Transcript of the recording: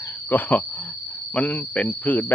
ก็มันเป๋นพืชแ